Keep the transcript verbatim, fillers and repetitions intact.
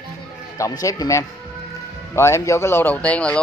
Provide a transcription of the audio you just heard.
Cộng ship giùm em. Rồi em vô cái lô đầu tiên là lô.